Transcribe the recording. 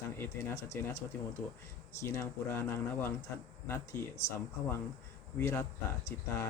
Etena saccena suvatthi hotu. Khīṇaṃ purāṇaṃ navaṃ natthi sambhavaṃ, virattacittāyatike